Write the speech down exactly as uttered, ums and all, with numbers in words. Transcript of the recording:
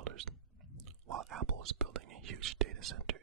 While Apple is building a huge data center.